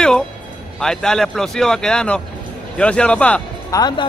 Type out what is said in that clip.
Ahí está el explosivo Baquedano. Yo le decía al papá, anda.